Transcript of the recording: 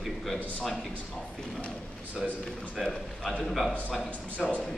People going to psychics are female, so there's a difference there. I don't know about psychics themselves. I think